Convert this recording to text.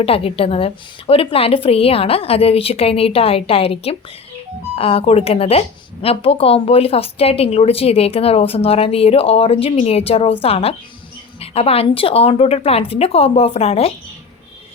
കിട്ടുന്നത്. ഒരു plant free ആണ്. അത് വിഷു കൈനീട്ടമായിട്ടായിരിക്കും കൊടുക്കുന്നത്. അപ്പോൾ കോംബോയിൽ ഫസ്റ്റായിട്ട് ഇൻക്ലൂഡ് ചെയ്തേക്കുന്ന റോസ് എന്ന് പറയുന്നത് ഈ ഒരു ഓറഞ്ച് മിനിയേച്ചർ റോസാണ്. അപ്പോൾ 5 ഓൺ റൂട്ടഡ് പ്ലാന്റ്സിന്റെ കോംബോ ഓഫറാണ്.